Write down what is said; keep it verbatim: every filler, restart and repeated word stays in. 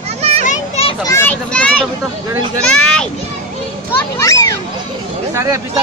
भित्र भित्र भित्र भित्र भित्र। Get in, get in. बिस्तारै बिस्तारै।